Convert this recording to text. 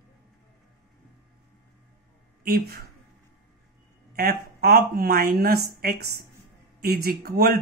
If f of minus x is equal.